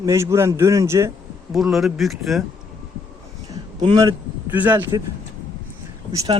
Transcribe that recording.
Mecburen dönünce buraları büktü. Bunları düzeltip 3 tane.